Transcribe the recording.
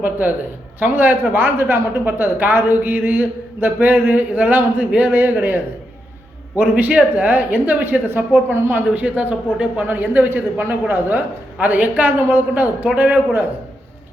பத்தாது, சமுதாயத்தில் வாழ்ந்துட்டால் மட்டும் பத்தாது. காரு கீரு இந்த பேர் இதெல்லாம் வந்து வேலையே கிடையாது. ஒரு விஷயத்தை எந்த விஷயத்தை சப்போர்ட் பண்ணணுமோ அந்த விஷயத்தை சப்போர்ட்டே பண்ணணும். எந்த விஷயத்தை பண்ணக்கூடாதோ அதை எக்காரணம் முதற்கொண்டு அதை தொடவே கூடாது.